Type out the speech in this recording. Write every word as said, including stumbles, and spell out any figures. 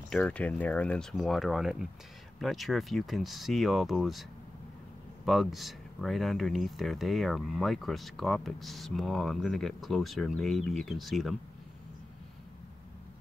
Dirt in there and then some water on it. And I'm not sure if you can see all those bugs right underneath there. They are microscopic small. I'm gonna get closer and maybe you can see them.